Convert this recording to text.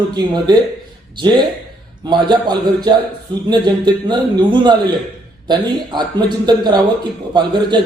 निवडणुकीमध्ये जे माझ्या पालघरच्या सुज्ञ जनतेतनं निवडून आलेले आहेत, त्यांनी आत्मचिंतन करावं की पालघरच्या.